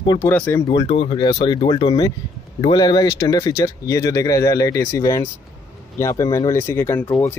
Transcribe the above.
पूरा same dual tone में, dual airbag standard feature. ये जो देख रहे हैं light AC vents, यहाँ पे मैनुअल एसी के कंट्रोल्स।